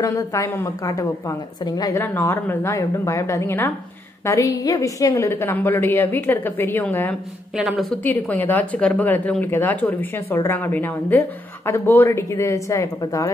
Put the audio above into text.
வந்து தாய் மாமா காட்ட வைப்பாங்க, சரிங்களா? இதெல்லாம் நார்மல் தான், எப்படியும் பயப்படாதீங்க. ஏன்னா நிறைய விஷயங்கள் இருக்குது. நம்மளுடைய வீட்டில் இருக்க பெரியவங்க இல்லை நம்மளை சுற்றி இருக்கவங்க ஏதாச்சும் கர்ப்பகாலத்தில் உங்களுக்கு ஏதாச்சும் ஒரு விஷயம் சொல்கிறாங்க அப்படின்னா வந்து அது போர் அடிக்குது, சே எப்போ பார்த்தாலும்.